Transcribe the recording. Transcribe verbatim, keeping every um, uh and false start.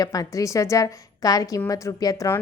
પાંત્રીસ હજાર, કાર કિંમત રૂપિયા ત્રણ.